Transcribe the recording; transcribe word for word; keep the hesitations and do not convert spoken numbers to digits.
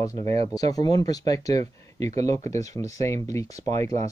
Wasn't available. So from one perspective, you could look at this from the same bleak spyglass.